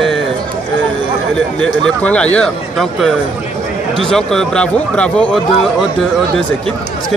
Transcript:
Les points ailleurs. Donc, disons que bravo, bravo aux deux équipes. Parce que